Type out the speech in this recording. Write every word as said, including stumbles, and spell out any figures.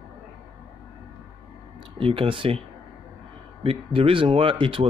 You can see the reason why it was.